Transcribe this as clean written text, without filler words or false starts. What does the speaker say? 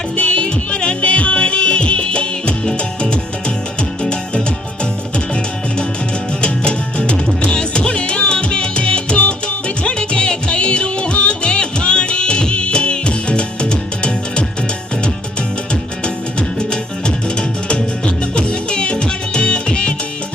(no speech)